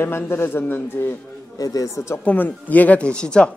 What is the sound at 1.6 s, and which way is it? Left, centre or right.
Speech, left.